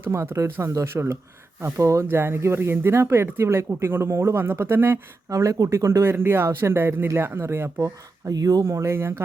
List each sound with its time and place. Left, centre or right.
0.1 s speech: right
1.8 s speech: right
2.0 s speech: right
4.4 s speech: right
5.3 s speech: right
7.8 s speech: right
8.6 s speech: right